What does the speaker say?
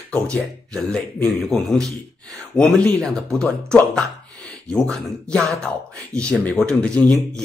构建人类命运共同体。我们力量的不断壮大，有可能压倒一些美国政治精英。